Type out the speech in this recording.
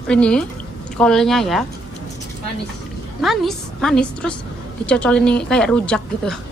Ini kolnya ya. Manis. Manis, manis, terus dicocolin ini kayak rujak gitu.